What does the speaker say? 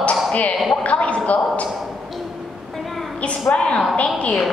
Good. What color is a goat? It's brown. It's brown. Thank you.